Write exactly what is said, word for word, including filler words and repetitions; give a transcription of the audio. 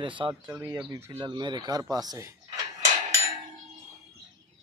मेरे साथ चल रही है अभी फ़िलहाल मेरे घर पास है।